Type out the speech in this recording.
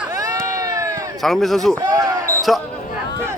장은민 선수. 자.